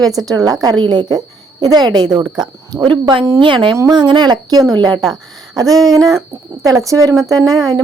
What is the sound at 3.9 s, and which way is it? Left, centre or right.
A woman's voice, right.